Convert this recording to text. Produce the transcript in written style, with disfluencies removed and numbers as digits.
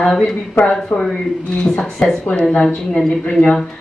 We'll be proud for the successful launching ng libro niyo.